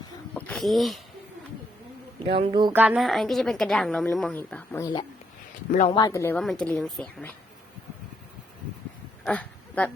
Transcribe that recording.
โอเค ลองดูกันนะอันนี้ก็จะเป็นกระดานเราไม่รู้มองเห็นเปล่ามองเห็นแหละ มาลองวาดกันเลยว่ามันจะเรืองแสงไหม อ่ะ